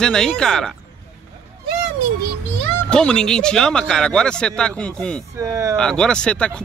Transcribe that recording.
Aí, cara? É, ninguém me ama. Como ninguém te ama, cara? Agora você tá com... Agora você tá com...